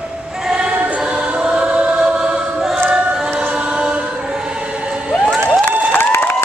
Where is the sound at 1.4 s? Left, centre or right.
Centre.